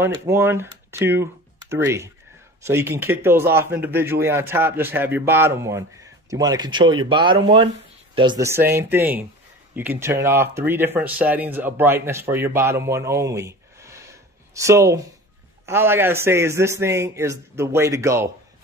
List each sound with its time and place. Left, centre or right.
0.0 s speech: centre